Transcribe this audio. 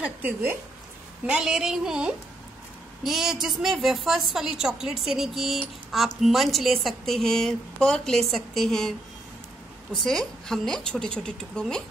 रखते हुए मैं ले रही हूँ ये जिसमें वेफर्स वाली चॉकलेट्स, यानी कि आप मंच ले सकते हैं, पर्क ले सकते हैं, उसे हमने छोटे छोटे टुकड़ों में।